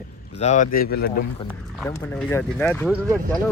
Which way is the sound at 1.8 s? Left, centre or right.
Centre.